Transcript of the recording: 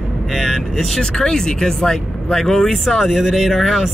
And it's just crazy because like what we saw the other day at our house.